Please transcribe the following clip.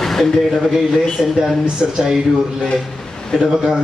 എന്റെ ഇടവകയിലെ saint Antony's church അയിരൂരിലെ ഇടവക.